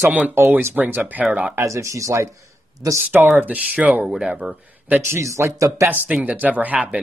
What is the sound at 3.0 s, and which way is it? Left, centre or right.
Speech, right.